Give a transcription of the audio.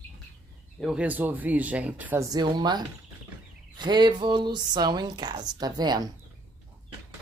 Eu resolvi, gente, fazer uma revolução em casa, tá vendo?